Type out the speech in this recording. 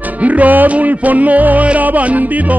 Rodulfo no era bandido.